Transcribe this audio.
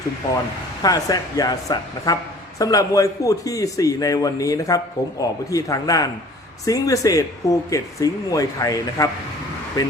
ชุมพรท่าแซะยาสัตว์นะครับสำหรับมวยคู่ที่ 4 ในวันนี้นะครับ ผมออกไปที่ทางด้าน สิงห์วิเศษภูเก็ตสิงห์มวยไทยนะครับ เป็น